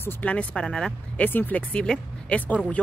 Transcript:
Sus planes para nada, es inflexible, es orgulloso.